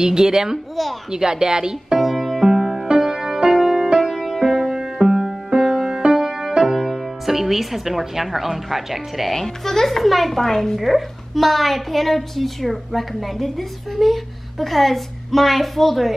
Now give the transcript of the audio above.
You get him? Yeah. You got daddy? So Elysse has been working on her own project today. So this is my binder. My piano teacher recommended this for me because my folder